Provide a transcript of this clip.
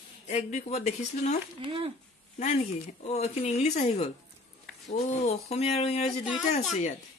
1 2 ক'ৰবাত দেখিছিলো নহয়, নাই নেকি? অ', এইখিনি ইংলিছ আহি গ'ল। অ', অসমীয়া আৰু ইংৰাজী দুয়োটা আছে ইয়াত।